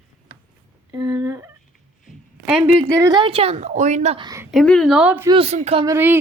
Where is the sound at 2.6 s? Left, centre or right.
Centre.